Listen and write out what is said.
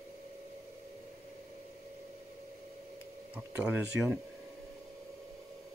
Aktualisieren.